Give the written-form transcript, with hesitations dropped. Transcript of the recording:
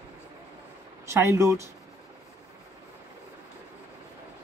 Childhood.